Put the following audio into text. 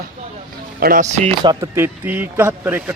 79733 71।